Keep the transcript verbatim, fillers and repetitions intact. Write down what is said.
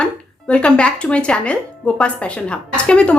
Welcome back to my channel Gopa's Fashion Hub. আজকে আমি তোমাদের।